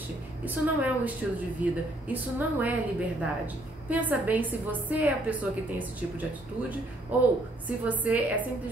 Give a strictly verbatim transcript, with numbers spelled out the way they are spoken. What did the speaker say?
Isso não é um estilo de vida, isso não é liberdade. Pensa bem se você é a pessoa que tem esse tipo de atitude ou se você é simplesmente